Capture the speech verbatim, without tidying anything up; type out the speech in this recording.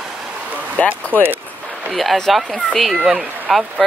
That quick. Yeah, as y'all can see, when I first